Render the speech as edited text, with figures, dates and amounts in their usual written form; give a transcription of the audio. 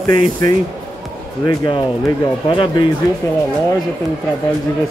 Tenso, hein? Legal, legal. Parabéns, viu, pela loja, pelo trabalho de vocês.